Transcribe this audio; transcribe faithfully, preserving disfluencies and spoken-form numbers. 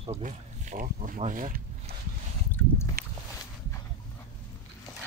Sobie, o, normalnie.